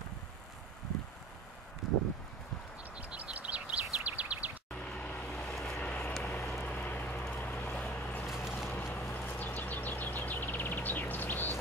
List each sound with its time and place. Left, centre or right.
1.8 s a sound: centre
3.0 s bird: centre
4.7 s vehicle: centre
5.5 s vehicle: centre
5.8 s vehicle: centre
8.3 s vehicle: centre
8.6 s vehicle: left